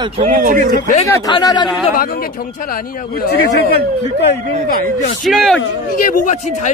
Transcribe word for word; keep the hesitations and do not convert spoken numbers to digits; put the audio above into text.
경호 건물을 내가 다 날아다니면서 막은 게 경찰 아니냐고요. 우측에 잠깐 길가에 이런 거 아니지 않습니까? 싫어요. 이- 이게 뭐가 지금 잘.